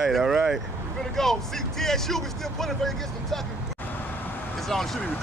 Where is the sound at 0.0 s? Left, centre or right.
Centre.